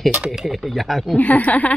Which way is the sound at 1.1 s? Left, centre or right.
Left.